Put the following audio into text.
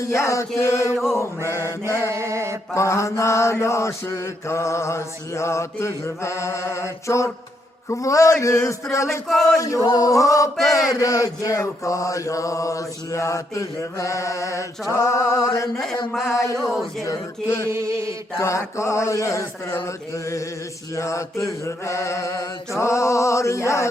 Який у мене пана Льошика, святий ж вечор, хвалі стрілкою перед дівкою, святий ж вечор, не маю зірки, такої стрілки, святий ж вечор, я.